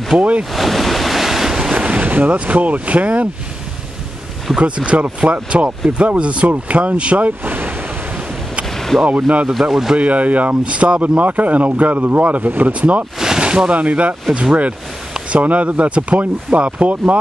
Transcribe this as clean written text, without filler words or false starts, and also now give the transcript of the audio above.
Buoy. Now that's called a cairn because it's got a flat top. If that was a sort of cone shape, I would know that that would be a starboard marker, and I'll go to the right of it, but it's not. Not only that, it's red. So I know that that's a port mark.